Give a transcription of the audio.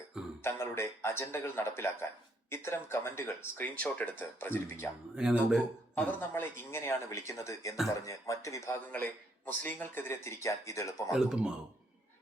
തങ്ങളുടെ അജണ്ടകൾ നടപ്പിലാക്കാൻ ഇത്തരം കമന്റുകൾ സ്ക്രീൻഷോട്ട് എടുത്ത് പ്രചരിപ്പിക്കാം. എങ്ങനെയുണ്ട്? നോക്കൂ, അവർ നമ്മളെ ഇങ്ങനെയാണ് വിളിക്കുന്നത് എന്ന് പറഞ്ഞ് മറ്റു വിഭാഗങ്ങളെ മുസ്ലിങ്ങൾക്കെതിരെ തിരിക്കാൻ ഇത് എളുപ്പമാകും. എളുപ്പമാവും.